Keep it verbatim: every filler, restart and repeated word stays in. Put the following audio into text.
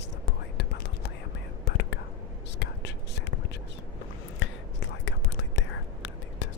The point to my little ham and butterscotch sandwiches. It's like I'm really there. I need to.